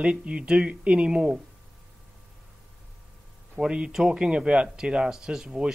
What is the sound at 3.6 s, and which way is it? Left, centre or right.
Speech, centre.